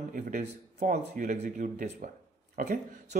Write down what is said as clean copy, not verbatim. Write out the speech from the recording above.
If it is false, you'll execute this one. Okay, so